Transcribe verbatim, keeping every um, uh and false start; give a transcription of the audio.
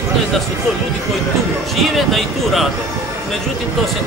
Je da su to ljudi koji tu žive, da i tu rade. Međutim, to se